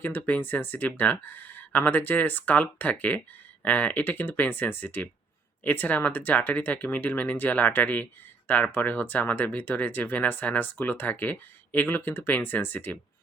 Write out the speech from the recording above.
কিন্তু pain sensitive না। আমাদের যে স্কাল্প থাকে এটা কিন্তু পেইন সেনসিটিভ। এছাড়া আমাদের যে আর্টারি থাকে, middle meningeal artery, তারপরে হচ্ছে আমাদের ভিতরে যে ভেনাস সাইনাসগুলো থাকে, এগুলো কিন্তু পেইন সেনসিটিভ।